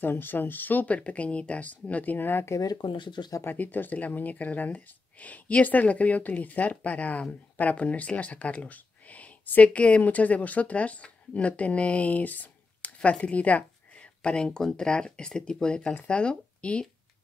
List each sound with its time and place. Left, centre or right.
0.0 s speech: left
2.5 s speech: left
3.4 s speech: left